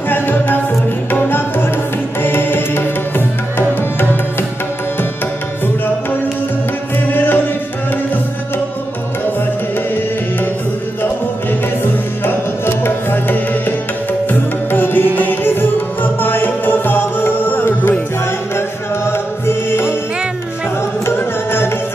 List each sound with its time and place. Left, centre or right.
0.1 s music: left
7.1 s music: left
11.8 s music: left
19.0 s music: left
21.0 s music: left